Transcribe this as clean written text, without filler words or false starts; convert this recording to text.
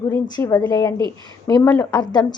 గురించి వదిలేయండి. మిమ్మల్ని అర్థం.